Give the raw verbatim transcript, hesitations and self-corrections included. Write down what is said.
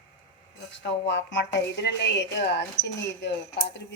ಇವಾಗ stove off ಮಾಡ್ತಾ ಇದರಲ್ಲೇ ಇದು ಹಂಚಿನ ಇದು ಪಾತ್ರೆ.